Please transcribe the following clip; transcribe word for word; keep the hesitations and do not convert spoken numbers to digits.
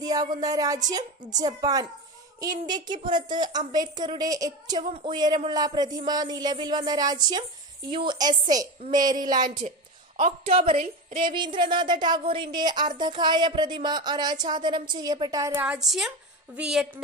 യാകുന്ന രാജ്യം ജപ്പാൻ. ഇന്ത്യക്ക് പുറത്ത് അംബേദ്കറുടെ ഏറ്റവും ഉയരമുള്ള പ്രതിമ നിലവിൽ വന്ന രാജ്യം U S A, Maryland. ഒക്ടോബറിൽ രവീന്ദ്രനാഥ ടാഗോറിന്റെ അർദ്ധകായ പ്രതിമ അനാച്ഛാദനം ചെയ്യപ്പെട്ട രാജ്യം വിയറ്റ്നാം.